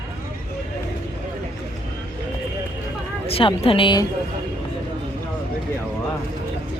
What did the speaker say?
সাবধানে।